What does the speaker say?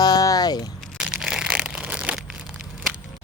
ย